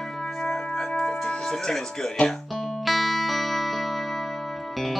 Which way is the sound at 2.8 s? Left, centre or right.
Centre.